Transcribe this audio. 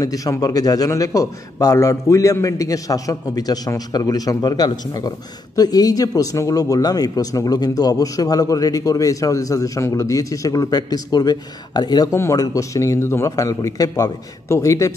নীতি সম্পর্কে যা যেন লেখো, বা লর্ড উইলিয়াম বেন্টিংয়ের শাসন ও বিচার সংস্কারগুলি সম্পর্কে আলোচনা করো। তো এই যে প্রশ্নগুলো বললাম, এই প্রশ্নগুলো কিন্তু অবশ্যই ভালো করে রেডি করবে। এছাড়াও যে সাজেশনগুলো দিয়েছি সেগুলো প্র্যাকটিস করবে, আর এরকম মডেল কোশ্চেনই কিন্তু তোমরা ফাইনাল পরীক্ষায় পাবে। তো এই টাইপ।